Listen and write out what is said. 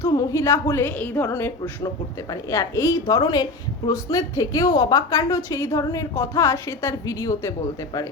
মহিলা হলে এই ধরনের প্রশ্ন করতে পারে। আর এই ধরনের প্রশ্নের থেকেও অবাক কাণ্ড হচ্ছে এই ধরনের কথা সে তার ভিডিওতে বলতে পারে।